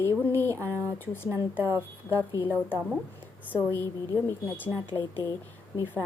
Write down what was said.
దేవుణ్ణి చూసినంతగా ఫీల్ అవుతాము. సో ఈ వీడియో మీకు నచ్చినట్లయితే మీ